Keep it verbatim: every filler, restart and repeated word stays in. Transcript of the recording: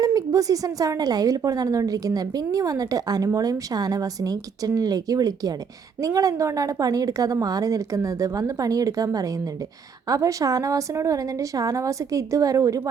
Big boss season സെവന്റെ ലൈവിൽ ഇപ്പോൾ നടന്നുകൊണ്ടിരിക്കുന്നത് ബിന്നി വന്നിട്ട് അനുമോളെയും ഷാനവാസിനെയും കിച്ചണിലേക്ക് വിളിക്കുകയാണ്. നിങ്ങൾ എന്തുകൊണ്ടാണ് പണിയെടുക്കാതെ മാറി നിൽക്കുന്നത്, വന്ന് പണിയെടുക്കാൻ പറയുന്നുണ്ട്. അപ്പോൾ ഷാനവാസിനോട് പറയുന്നുണ്ട്, ഷാനവാസൊക്കെ ഇതുവരെ ഒരു